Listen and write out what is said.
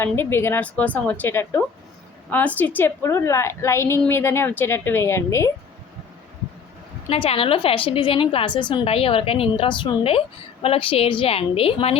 అండి, బిగినర్స్ కోసం వచ్చేటట్టు. స్టిచ్ ఎప్పుడు లైనింగ్ మీదనే వచ్చేటట్టు వేయండి. నా ఛానల్లో fashion designing classes ఉంటాయి. ఎవరికైనా ఇంట్రెస్ట్ ఉంటే వాళ్ళకి షేర్ చేయండి. మనీ.